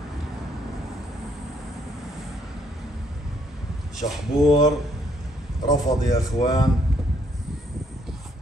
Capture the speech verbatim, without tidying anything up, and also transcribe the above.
شحبور رفض يا اخوان.